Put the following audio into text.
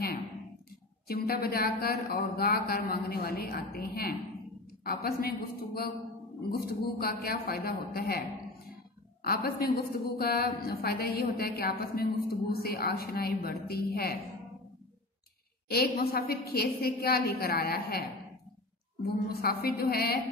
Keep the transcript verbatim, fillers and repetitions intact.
हैं। चिमटा बजाकर और गा कर मांगने वाले आते हैं। आपस में गुफ्तगू गुफ्तगू का क्या फ़ायदा होता है? आपस में गुफ्तगू का फ़ायदा ये होता है कि आपस में गुफ्तगू से आशनाई बढ़ती है। एक मुसाफिर खेत से क्या लेकर आया है? वो मुसाफिर जो है।